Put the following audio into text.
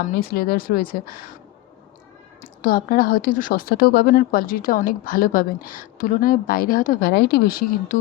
সামনেই শ্রীলেদার্স রয়েছে। তো আপনারা হয়তো একটু সস্তাতেও পাবেন আর কোয়ালিটিটা অনেক ভালো পাবেন। তুলনায় বাইরে হয়তো ভ্যারাইটি বেশি, কিন্তু।